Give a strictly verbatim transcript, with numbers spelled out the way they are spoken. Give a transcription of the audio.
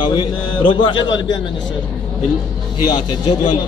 ربع. الجدول بين من يصير؟ هيات الجدول.